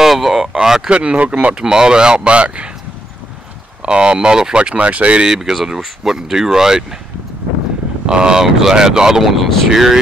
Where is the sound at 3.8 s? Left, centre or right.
Centre.